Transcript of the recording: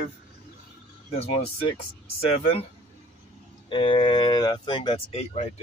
There's 1, 6, 7, and I think that's 8 right there.